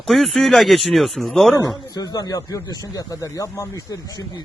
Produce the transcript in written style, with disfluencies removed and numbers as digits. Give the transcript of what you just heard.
Kuyu suyuyla geçiniyorsunuz, doğru mu? Sözden yapıyordu, şimdiye kadar yapmamıştır. Şimdi.